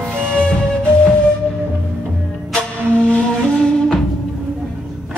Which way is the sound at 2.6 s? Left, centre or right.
Left.